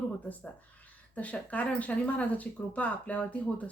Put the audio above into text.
होत असतात. कारण शनी महाराजाची कृपा आपल्यावरती होत असते.